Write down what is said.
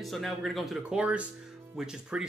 So now we're gonna go into the chorus, which is pretty